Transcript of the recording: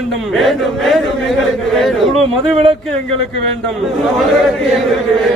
வேண்டும். முழு மதுவிலக்கு எங்களுக்கு வேண்டும்.